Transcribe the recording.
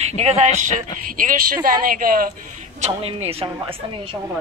一个是在那个丛林里生活、森林生活。